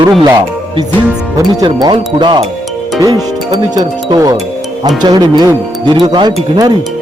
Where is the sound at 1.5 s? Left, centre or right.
Centre.